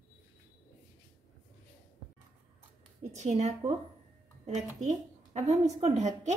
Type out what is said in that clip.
छेना को रख दिए। अब हम इसको ढक के।